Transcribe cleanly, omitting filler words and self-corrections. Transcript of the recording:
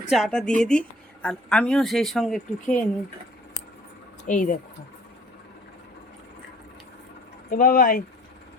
চাটা দিয়ে দিই, আর আমিও সেই সঙ্গে একটু খেয়ে নিই। এই দেখো, এ বাবাই।